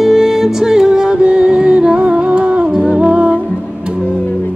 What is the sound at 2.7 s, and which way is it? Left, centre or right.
Music, centre.